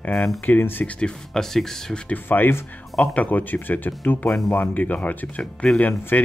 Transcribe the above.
And Kirin 655 octa-core chipset, a 2.1 gigahertz chipset. Brilliant, very